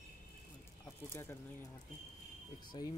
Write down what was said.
और आपको क्या करना है, यहाँ पे एक सही।